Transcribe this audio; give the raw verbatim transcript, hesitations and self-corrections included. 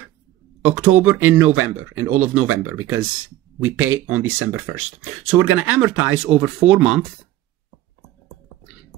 October, and November, and all of November, because we pay on December first. So we're gonna amortize over four months.